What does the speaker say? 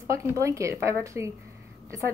Fucking blanket. If I ever actually decide.